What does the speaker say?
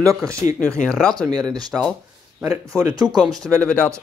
Gelukkig zie ik nu geen ratten meer in de stal. Maar voor de toekomst willen we dat.